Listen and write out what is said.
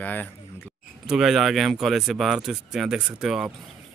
है मतलब। तो गाइस आ गए हम कॉलेज से बाहर, तो यहाँ देख सकते हो आप।